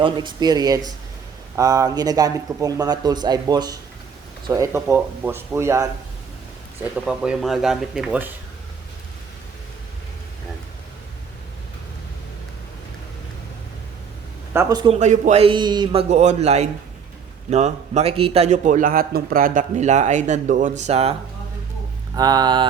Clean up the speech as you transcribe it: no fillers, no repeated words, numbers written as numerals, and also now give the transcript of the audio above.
Own experience, ang ginagamit ko pong mga tools ay Bosch. So ito po, Bosch po yan. So ito pa po yung mga gamit ni Bosch. Yan. Tapos kung kayo po ay mag-online, no, makikita nyo po lahat ng product nila ay nandoon sa